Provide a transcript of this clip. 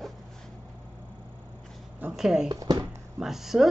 Okay, my